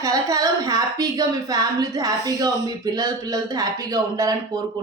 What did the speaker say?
కలకాలం హ్యాపీగా మీ ఫ్యామిలీతో హ్యాపీగా, మీ పిల్లలతో హ్యాపీగా ఉండాలని కోరుకుంటున్నాను.